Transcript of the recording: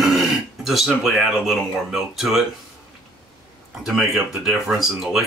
Just simply add a little more milk to it to make up the difference in the liquid.